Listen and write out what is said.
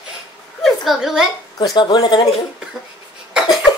Kur s'ka grue? Kur s'ka burrë të me një.